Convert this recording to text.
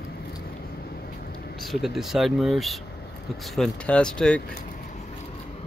Let's look at the side mirrors. Looks fantastic.